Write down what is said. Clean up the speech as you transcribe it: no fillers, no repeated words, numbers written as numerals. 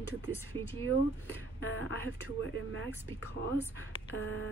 To this video, I have to wear a mask because.